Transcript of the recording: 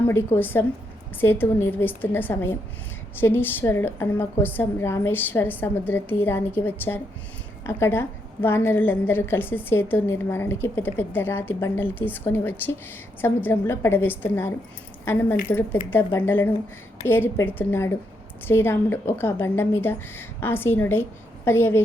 రాముడి కోసం సేతువు నిర్మిస్తున్న సమయం. శనీశ్వరుడు హనుమ కోసం రామేశ్వర సముద్ర తీరానికి వచ్చారు. అక్కడ వానరులందరూ కలిసి సేతు నిర్మాణానికి పెద్ద పెద్ద రాతి బండలు తీసుకొని వచ్చి సముద్రంలో పడవేస్తున్నారు. హనుమంతుడు పెద్ద బండలను ఏరి పెడుతున్నాడు. శ్రీరాముడు ఒక బండ మీద ఆసీనుడై.